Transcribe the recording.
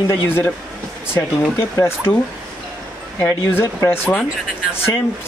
In the user setting. Okay, press 2, add user, press 1. Same.